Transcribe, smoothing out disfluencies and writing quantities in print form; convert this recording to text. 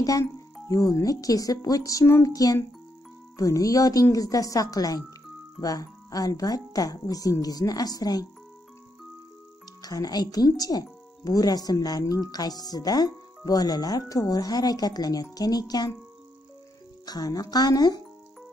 Joydan yo'lni kesib o'tish mumkin. Buni yodingizda saqlang va albatta o'zingizni asrang. Qani aytingchi, bu rasmlarning qaysisida bolalar to'g'ri harakatlanayotgan ekan? Qani, qani?